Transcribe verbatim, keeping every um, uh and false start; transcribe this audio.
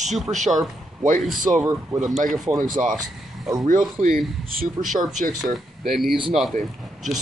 Super sharp, white and silver with a megaphone exhaust. A real clean, super sharp Gixxer that needs nothing. Just